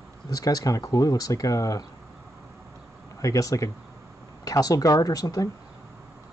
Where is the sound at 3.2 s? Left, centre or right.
Left.